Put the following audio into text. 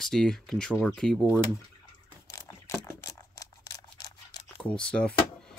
Controller keyboard. Cool stuff.